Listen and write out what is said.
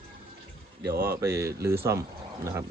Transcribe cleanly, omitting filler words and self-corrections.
เดี๋ยวไปรื้อซ่อมนะครับ